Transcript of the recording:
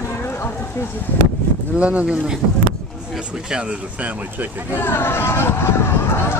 Guess we count as a family ticket.